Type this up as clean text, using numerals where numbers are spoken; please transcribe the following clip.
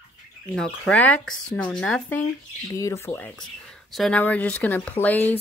No cracks, no nothing. Beautiful eggs. So now we're just gonna place